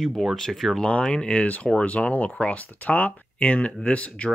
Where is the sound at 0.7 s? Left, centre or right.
Centre.